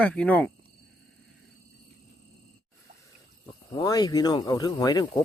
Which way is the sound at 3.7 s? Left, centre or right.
Centre.